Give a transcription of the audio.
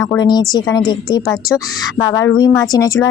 করে নিয়েছি। এখানে দেখতেই পাচ্ছ বাবা রুই মাছ এনেছিল।